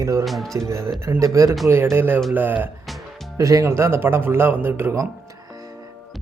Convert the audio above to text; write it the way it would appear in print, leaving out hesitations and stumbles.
நடிச்சிருக்காரு. ரெண்டு பேருக்கு இடையில உள்ள விஷயங்கள் தான் அந்த படம் ஃபுல்லாக வந்துகிட்டு இருக்கும்.